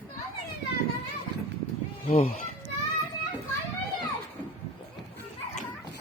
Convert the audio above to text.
Oh.